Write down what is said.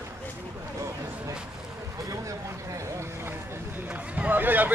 You only have one pan. Yeah.